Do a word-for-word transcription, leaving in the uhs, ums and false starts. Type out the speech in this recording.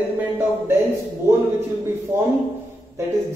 Arrangement of dense bone which will be formed, that is.